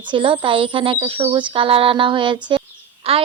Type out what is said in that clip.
ছিল, তাই এখানে একটা সবুজ কালার আনা হয়েছে। আর